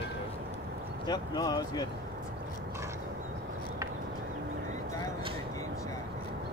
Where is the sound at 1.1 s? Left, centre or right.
Centre.